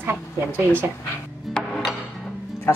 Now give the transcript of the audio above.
菜点缀一下。